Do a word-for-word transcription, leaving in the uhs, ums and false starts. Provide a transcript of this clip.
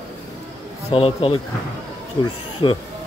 Salatalık turşusu.